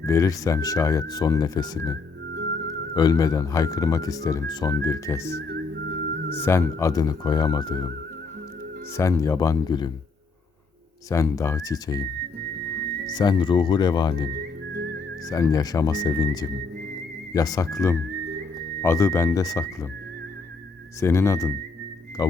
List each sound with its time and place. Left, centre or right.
0.0 s speech: centre
9.0 s speech: centre
11.1 s speech: centre
13.1 s speech: centre
15.3 s speech: centre
21.0 s speech: centre
22.2 s music: centre